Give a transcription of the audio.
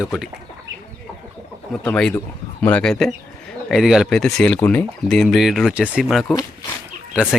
ఒకటి, మొత్తం 5 మనకైతే 5 కలిపి అయితే సేల్కున్నాయి. దీని బ్రీడర్ వచ్చేసి మనకు రసం.